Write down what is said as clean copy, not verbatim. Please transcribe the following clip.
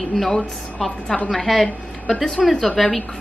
Notes off the top of my head, but this one is a very